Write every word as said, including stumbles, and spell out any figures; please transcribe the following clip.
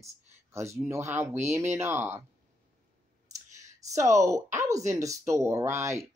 'Cause you know how women are. So I was in the store, right?